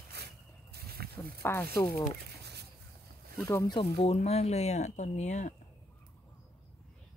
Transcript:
สวนป่าสู่ อุดมสมบูรณ์มากเลยอะตอนนี้